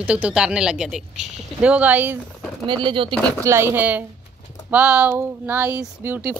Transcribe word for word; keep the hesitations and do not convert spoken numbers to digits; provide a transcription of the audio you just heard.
तो, तो उतारने लग गया। देख देखो गाइस, मेरे लिए ज्योति गिफ्ट लाई है। Wow nice beautiful.